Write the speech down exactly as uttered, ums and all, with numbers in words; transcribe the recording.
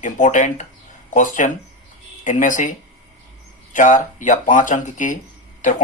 Important question, इनमें से चार या पांच अंक के।